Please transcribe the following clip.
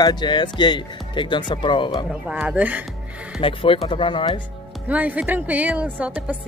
A Jéssica, e aí? O que que deu nessa prova? Aprovada. Como é que foi? Conta pra nós. Mas foi tranquilo, só ter paciência.